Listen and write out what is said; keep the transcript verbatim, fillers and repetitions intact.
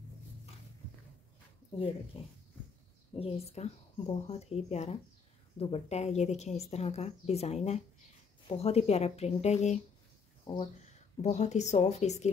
ये देखें, ये इसका बहुत ही प्यारा दुपट्टा है। ये देखें, इस तरह का डिज़ाइन है, बहुत ही प्यारा प्रिंट है ये और बहुत ही सॉफ्ट इसकी।